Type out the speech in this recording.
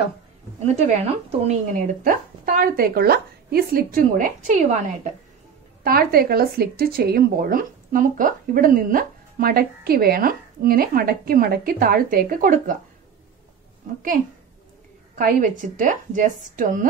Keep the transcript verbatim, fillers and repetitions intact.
എന്നിട്ട് വേണം തുണി ഇങ്ങനെ എടുത്ത് താഴത്തേക്കുള്ള ഈ സ്ലിറ്റും കൂടെ ചെയ്യുവാനായിട്ട്. താഴത്തേക്കുള്ള സ്ലിറ്റ് ചെയ്യുമ്പോഴും നമുക്ക് ഇവിടെ നിന്ന് മടക്കി വേണം, ഇങ്ങനെ മടക്കി മടക്കി താഴത്തേക്ക് കൊടുക്കുക. ഓക്കെ, കൈ വെച്ചിട്ട് ജസ്റ്റ് ഒന്ന്.